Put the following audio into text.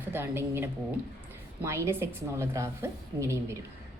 ദാണ്ട് ഇങ്ങനെ പോവും. മൈനസ് എക്സ് എന്നുള്ള ഗ്രാഫ് ഇങ്ങനെയും വരും.